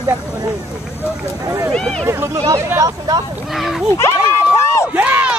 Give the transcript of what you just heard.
Look. Dawson. Yeah!